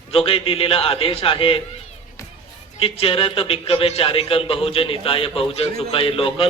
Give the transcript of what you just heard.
जो काही दिलेला आदेश आहे की चरत भिक्खवे चारिकन बहुजन हिताय बहुजन सुखाय लोकन.